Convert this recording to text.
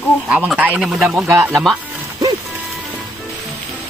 Tawang tayo ni mo damo ga lama.